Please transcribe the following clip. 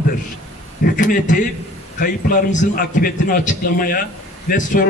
Hükümeti kayıplarımızın akıbetini açıklamaya ve sorun.